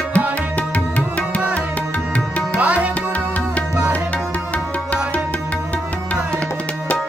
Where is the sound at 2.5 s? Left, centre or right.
Right.